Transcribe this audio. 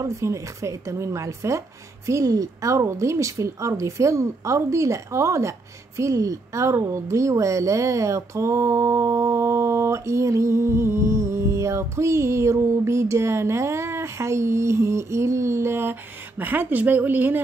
في هنا إخفاء التنوين مع الفاء. في الأرض، مش في الأرض، في الأرض، لا لا، في الأرض ولا طائر يطير بجناحيه إلا. ما حدش بقى يقول لي هنا.